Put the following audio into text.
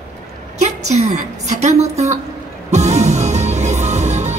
キャッチャー坂本。